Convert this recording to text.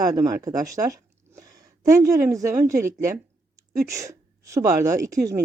Arkadaşlar. Tenceremize öncelikle 3 su bardağı 200